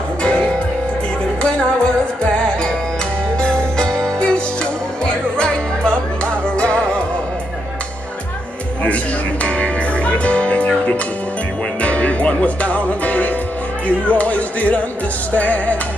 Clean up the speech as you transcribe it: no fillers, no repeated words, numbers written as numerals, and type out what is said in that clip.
Me, even when I was bad, you showed me right from my wrong. Yes, you did. And you did good for me when everyone was down on me. You always did understand.